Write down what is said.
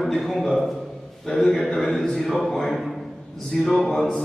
देखूंगा तो I will get the value 0.01.